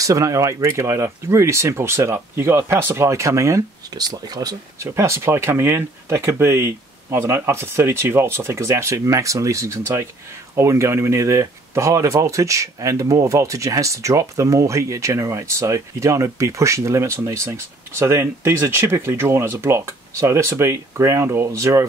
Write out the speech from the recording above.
7808 regulator, really simple setup. You've got a power supply coming in. Let's get slightly closer. So a power supply coming in, that could be, I don't know, up to 32 volts, I think is the absolute maximum these things can take. I wouldn't go anywhere near there. The higher the voltage and the more voltage it has to drop, the more heat it generates. So you don't want to be pushing the limits on these things. So then these are typically drawn as a block. So this will be ground or 0.